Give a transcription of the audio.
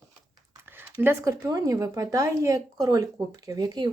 Для скорпіонів випадає король кубків, який